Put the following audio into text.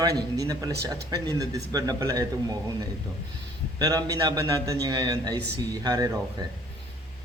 Hindi na pala siya attorney, na disbar na pala itong moho na ito. Pero ang binabanatan niya ngayon ay si Harry Roque.